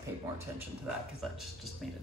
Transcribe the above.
Paid more attention to that because that just made a